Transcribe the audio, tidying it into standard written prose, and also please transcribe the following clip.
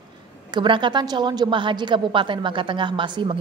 Keberangkatan calon jemaah haji Kabupaten Bangka Tengah masih